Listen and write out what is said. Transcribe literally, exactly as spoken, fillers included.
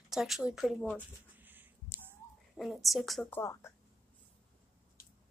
It's actually pretty warm. And it's six o'clock.